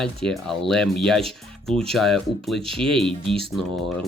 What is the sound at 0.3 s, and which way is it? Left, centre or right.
Speech, centre.